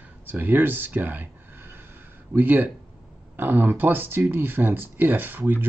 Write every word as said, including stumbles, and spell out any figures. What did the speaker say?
So here's this guy. We get um, plus two defense if we